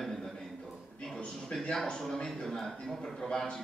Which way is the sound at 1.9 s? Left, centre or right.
Centre.